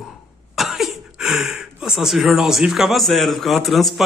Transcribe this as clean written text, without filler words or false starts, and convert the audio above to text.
Passasse o jornalzinho, ficava zero, ficava transparente.